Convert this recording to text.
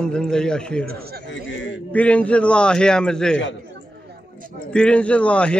Kəndində yaşayırıq. Birinci layihəmizi.